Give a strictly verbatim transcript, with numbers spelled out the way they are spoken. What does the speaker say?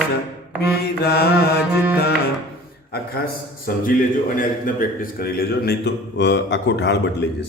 બિરાજતા. આ ખાસ સમજી લેજો અને આ રીતના પ્રેક્ટિસ કરી લેજો, નહીં તો અ, આખો ઢાળ બદલાઈ જશે.